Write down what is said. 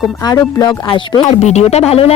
আরো ব্লগ আসবে। আর ভিডিওটা ভালো।